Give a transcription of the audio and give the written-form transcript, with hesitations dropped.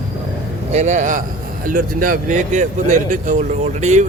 അങ്ങനെ അല്ലു അർജുന്റെ അഭിനയമൊക്കെ ഇപ്പോൾ നേരിട്ട് ഓൾറെഡി.